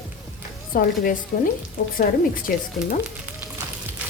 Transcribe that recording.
Salt వేసుకొని ఒకసారి mix చేసుకుందాం.